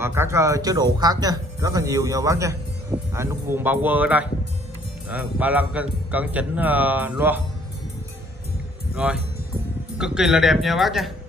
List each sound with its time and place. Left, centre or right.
0.0 s a man's voice: centre
8.9 s a man's voice: centre